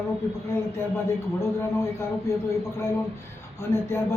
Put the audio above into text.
આરોપી પકડાયેલા. ત્યારબાદ એક વડોદરાનો એક આરોપી હતો, એ પકડાયેલો અને ત્યારબાદ.